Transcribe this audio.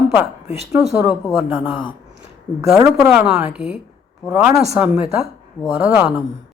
విష్ణు స్వరూప వర్ణన. గరుడ పురాణానికి పురాణ సంహిత వరదానం.